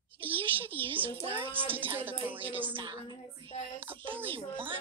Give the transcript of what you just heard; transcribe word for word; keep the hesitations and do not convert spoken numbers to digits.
You should use words to tell the bully to stop. A bully wants.